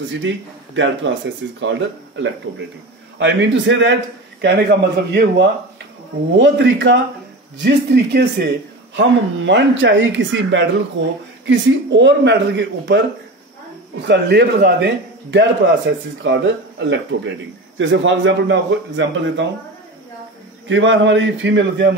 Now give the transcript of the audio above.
Electricity, that process is called electroplating. I mean to say that, कहने का मतलब ये हुआ, वो तरीका जिस तरीके से हम मन चाही किसी मेटल को किसी और मेटल के ऊपर उसका लेप लगा दें, that process is called electroplating. जैसे फॉर एग्जांपल मैं आपको एग्जांपल देता हूं, कई बार हमारी फीमेल होती है।